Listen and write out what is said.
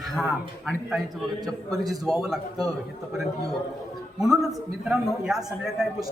हा, आणि ताईचं बघा, चप्पल झिजवावं लागतं इथपर्यंत येऊन. म्हणूनच मित्रांनो, या सगळ्या काय गोष्टी.